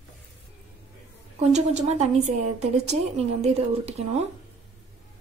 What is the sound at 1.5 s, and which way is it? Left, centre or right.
A woman's voice, right.